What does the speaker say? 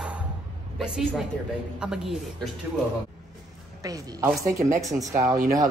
It's right there, baby. I'ma get it. There's two of them. Baby. I was thinking Mexican style. You know how